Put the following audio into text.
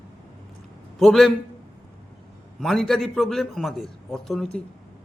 Problem, monetary problem, আমাদের অর্থনৈতিক।